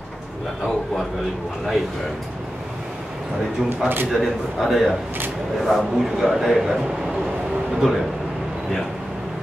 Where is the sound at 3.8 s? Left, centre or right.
Right.